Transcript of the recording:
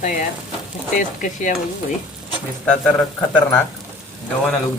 तयार. टेस्ट कशी आहे बघू बाई. दिसता तर खतरनाक. गव्हाणा लुक.